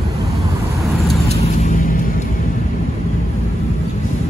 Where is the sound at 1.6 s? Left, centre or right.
Left.